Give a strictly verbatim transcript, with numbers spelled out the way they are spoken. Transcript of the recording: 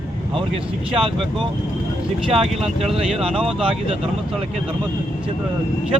ಅವ್ರಿಗೆ ಶಿಕ್ಷೆ ಆಗಬೇಕು. ಶಿಕ್ಷೆ ಆಗಿಲ್ಲ ಅಂತ ಹೇಳಿದ್ರೆ ಏನು ಅನಾಹುತ ಆಗಿದೆ ಧರ್ಮಸ್ಥಳಕ್ಕೆ, ಧರ್ಮ ಕ್ಷೇತ್ರ. ಕ್ಷೇತ್ರ.